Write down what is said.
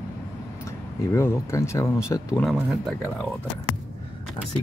Y veo dos canchas de baloncesto, una más alta que la otra. Así.